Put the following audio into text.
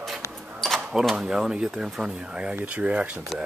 Hold on, you gotta let me get there in front of you. I gotta get your reaction, Zach.